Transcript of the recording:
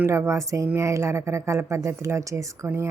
రవ్వ, సేమియా ఇలా రకరకాల పద్ధతిలో చేసుకొని.